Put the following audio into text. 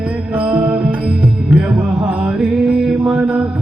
कामी. व्यवहारी मन.